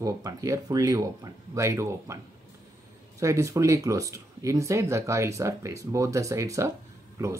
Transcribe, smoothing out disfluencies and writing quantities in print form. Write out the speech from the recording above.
Open. Here fully open, wide open. So it is fully closed. Inside the coils are placed. Both the sides are closed.